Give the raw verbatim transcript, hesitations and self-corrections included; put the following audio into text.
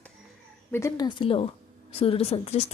మిథున రాశిలో సూర్యుడు సంచరిస్తూ.